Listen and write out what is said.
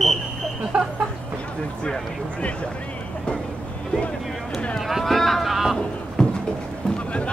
全然違う。